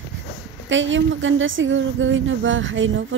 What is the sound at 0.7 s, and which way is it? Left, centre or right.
A woman's voice, right.